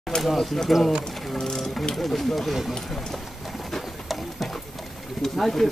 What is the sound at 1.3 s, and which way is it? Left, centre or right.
Speech, centre.